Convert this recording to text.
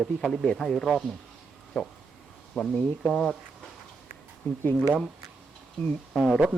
ยวพี่ calibrate ให้อีกรอบหนึ่งจบ วันนี้ก็จริงๆแล้วรถ